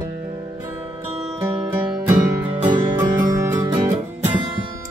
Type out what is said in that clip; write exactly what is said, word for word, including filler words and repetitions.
(no speech)